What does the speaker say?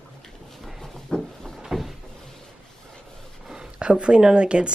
Hopefully none of the kids